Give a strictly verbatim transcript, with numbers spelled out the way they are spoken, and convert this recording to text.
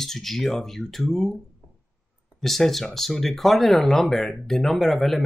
To G of U two, et cetera. So the cardinal number, the number of elements